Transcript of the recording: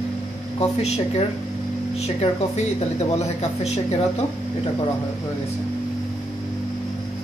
Coffee shaker, shaker coffee, ইতালিতে বলা হয় কাফে শেকেরাতো, এটা করা হয়ে গেছে।